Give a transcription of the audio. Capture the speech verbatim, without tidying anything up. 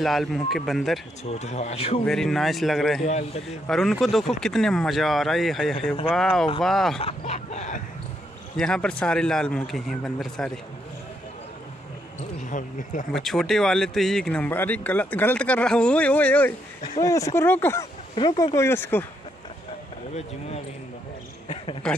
लाल मुंह के बंदर वेरी नाइस लग रहे हैं। और उनको देखो कितने मजा आ रहा है, हाय हाय वाह वाह। यहाँ पर सारे लाल मुंह के हैं बंदर सारे। वो छोटे वाले तो एक नंबर। अरे गलत गलत कर रहा हूँ, ओए ओए ओए ओए, उसको रोको रोको कोई उसको।